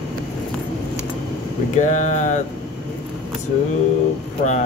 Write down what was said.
We got two.